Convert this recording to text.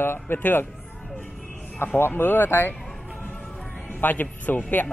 វាធ្វើអាក្រក់មើលតែប្រហែលជាស្រួលពាក់។